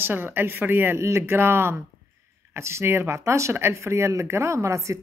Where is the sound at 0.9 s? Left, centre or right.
Right.